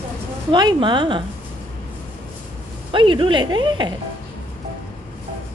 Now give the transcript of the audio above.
Why, Ma? Why you do like that?